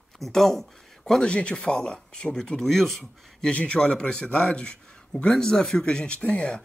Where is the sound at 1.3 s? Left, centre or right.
Left; by 3.5 s centre.